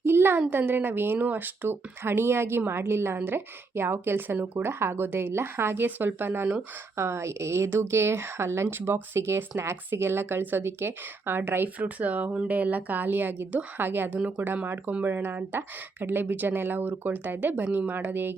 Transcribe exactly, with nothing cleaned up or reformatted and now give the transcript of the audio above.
ಇಲ್ಲ ಅಂತಂದರೆ ನಾವೇನು ಅಷ್ಟು ಹಣಿಯಾಗಿ ಮಾಡಲಿಲ್ಲ ಅಂದರೆ ಯಾವ ಕೆಲಸನೂ ಕೂಡ ಆಗೋದೇ ಇಲ್ಲ. ಹಾಗೆ ಸ್ವಲ್ಪ ನಾನು ಎದುಗೆ ಲಂಚ್ ಬಾಕ್ಸಿಗೆ ಸ್ನ್ಯಾಕ್ಸಿಗೆಲ್ಲ ಕಳಿಸೋದಕ್ಕೆ ಡ್ರೈ ಫ್ರೂಟ್ಸ್ ಉಂಡೆ ಎಲ್ಲ ಖಾಲಿಯಾಗಿದ್ದು, ಹಾಗೆ ಅದನ್ನು ಕೂಡ ಮಾಡ್ಕೊಂಬಿಡೋಣ ಅಂತ ಕಡಲೆ ಬೀಜನೆಲ್ಲ ಹುರ್ಕೊಳ್ತಾ ಇದ್ದೆ. ಬನ್ನಿ ಮಾಡೋದು ಹೇಗೆ.